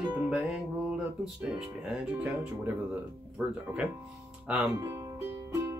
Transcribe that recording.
Sleeping bag rolled up and stashed behind your couch, or whatever the words are, okay?